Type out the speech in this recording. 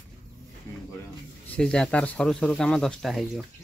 ସେ ଯା ତାର ସରୁ ସରୁ କାମ 10ଟା ହେଇଯିବ।